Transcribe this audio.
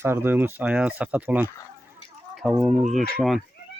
Sardığımız ayağı sakat olan tavuğumuzu şu an.